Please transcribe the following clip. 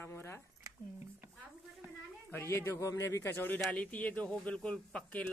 हो रहा है। और ये देखो हमने अभी कचौड़ी डाली थी, ये देखो बिल्कुल पक्के।